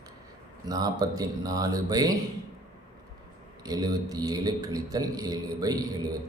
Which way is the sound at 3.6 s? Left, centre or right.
Centre.